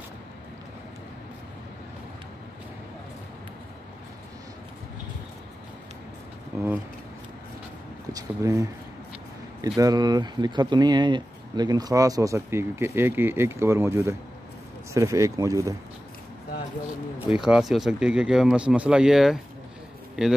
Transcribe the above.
और कुछ कब्रें इधर लिखा तो नहीं है, लेकिन ख़ास हो सकती है क्योंकि एक ही कब्र मौजूद है, सिर्फ एक मौजूद है, कोई ख़ास ही हो सकती है। क्योंकि मसला ये है इधर।